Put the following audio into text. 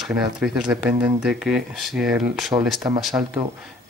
Generatrices dependen de que si el sol está más alto,